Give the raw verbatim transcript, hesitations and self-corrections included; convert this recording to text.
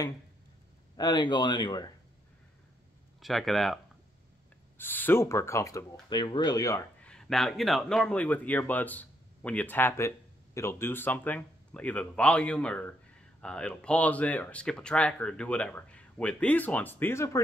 That ain't going anywhere. Check it out. Super comfortable. They really are. Now, you know, normally with earbuds, when you tap it, it'll do something, either the volume or uh, it'll pause it or skip a track or do whatever. With these ones, these are pretty